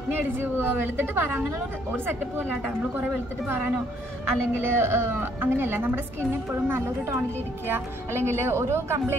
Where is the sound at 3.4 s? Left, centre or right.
Right.